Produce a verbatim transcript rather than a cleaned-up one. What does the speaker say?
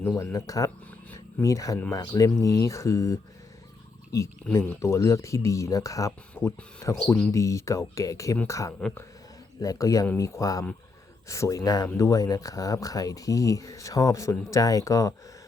นวลนะครับ มีดหั่นหมากเล่มนี้คือ อีกหนึ่งตัวเลือกที่ดีนะครับ พุทธคุณดีเก่าแก่เข้มขลัง และก็ยังมีความ สวยงามด้วยนะครับ ใครที่ชอบสนใจก็